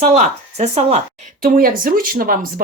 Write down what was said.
Салат, це салат. Тому як зручно вам.